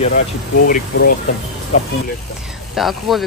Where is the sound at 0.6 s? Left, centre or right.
Left.